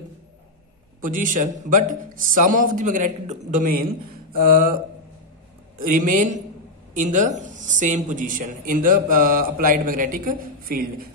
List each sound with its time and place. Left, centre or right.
1.0 s a man's voice: right
5.8 s a man's voice: right